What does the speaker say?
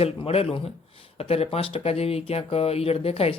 મળેલું છે. અત્યારે 5% જેવી ક્યાંક ઈયળ દેખાય છે.